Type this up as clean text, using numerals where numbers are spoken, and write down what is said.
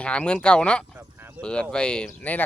59,000เนาะ ครับหา เปิดไว้ในรา